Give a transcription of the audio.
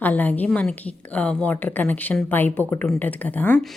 అలాగే మనకి water connection pipe ఒకటి ఉంటుంది కదా,